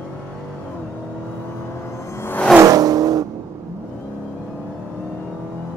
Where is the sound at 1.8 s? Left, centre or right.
Left.